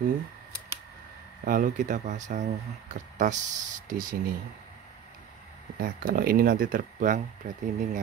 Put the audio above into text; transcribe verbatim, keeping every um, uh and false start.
Lalu kita pasang kertas di sini. Nah, kalau ini nanti terbang berarti ini.